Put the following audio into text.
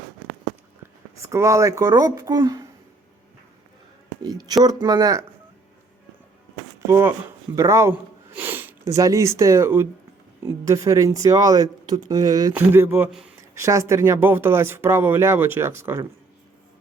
Склали коробку. І чорт мене побрав залізти у диференціали туди, бо шестерня бовталась вправо-вліво, чи як скажемо.